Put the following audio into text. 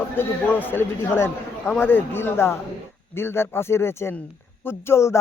সবথেকে বড় সেলিব্রিটি হলেন আমাদের দিলদা। দিলদার পাশে রয়েছেন উজ্জ্বল দা।